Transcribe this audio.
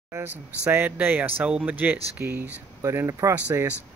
Guys, sad day. I sold my jet skis, but in the process,